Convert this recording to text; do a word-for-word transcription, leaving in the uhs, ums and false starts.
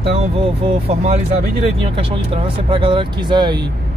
Então vou, vou formalizar bem direitinho a questão de transfer pra galera que quiser ir.